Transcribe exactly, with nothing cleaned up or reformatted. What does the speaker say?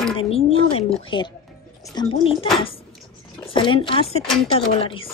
De niña o de mujer. Están bonitas. Salen a setenta dólares.